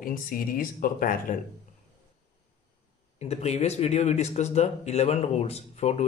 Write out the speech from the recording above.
In series or parallel. In the previous video we discussed the 11 rules for